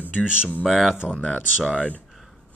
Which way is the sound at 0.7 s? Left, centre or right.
Centre.